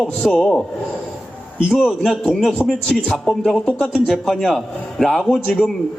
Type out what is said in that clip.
없어. 이거 그냥 동네 소매치기 잡범들하고 똑같은 재판이야 라고 지금.